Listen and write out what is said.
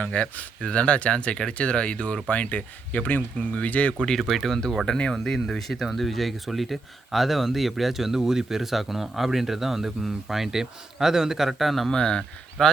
இதுதான்டா சான்ஸு கிடைச்சதுடா, இது ஒரு பாயிண்ட்டு. எப்படியும் விஜயை கூட்டிகிட்டு போயிட்டு வந்து உடனே வந்து இந்த விஷயத்தை வந்து விஜய்க்கு சொல்லிவிட்டு அதை வந்து எப்படியாச்சும் வந்து ஊதி பெருசாக்கணும் அப்படின்றது தான் வந்து பாயிண்ட்டு. அதை வந்து கரெக்டாக நம்ம.